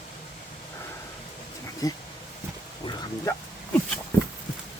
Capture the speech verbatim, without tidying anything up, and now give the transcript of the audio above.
이렇게 올라갑니다.